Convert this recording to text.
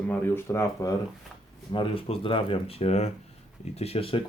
Mariusz Traper. Mariusz, pozdrawiam Cię. I Ty się szykuj.